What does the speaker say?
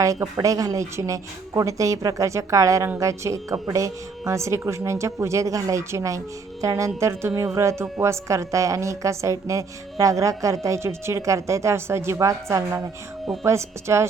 काळे कपडे घालायचे नाही. कोणत्याही प्रकारच्या काळ्या रंगाचे कपडे श्रीकृष्णांच्या पूजेत घालायचे नाही. त्यानंतर तुम्ही व्रत उपवास करताय आणि एका साईडने रागराग करताय, चिडचिड करताय, तर असं अजिबात चालणार नाही. उपवासाच्या.